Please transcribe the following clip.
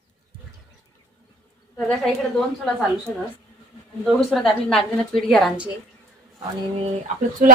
तर देखा, इकडे दोन चुला चालू शकस. दोघं सुरात आपली नागलीनं पीठ घेरांची आणि आपलं चुला.